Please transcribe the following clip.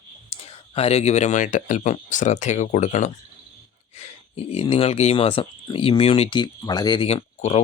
ആരോഗ്യപരമായിട്ട് അല്പം ശ്രദ്ധയൊക്കെ കൊടുക്കണം. നിങ്ങൾക്ക് ഈ മാസം ഇമ്മ്യൂണിറ്റി വളരെയധികം കുറവ്.